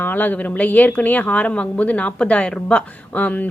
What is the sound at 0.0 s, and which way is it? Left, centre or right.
A woman's voice, left.